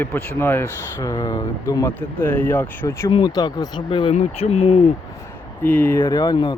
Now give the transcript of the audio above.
Починаєш думати, де, як, що, чому так ви зробили, ну чому? І реально.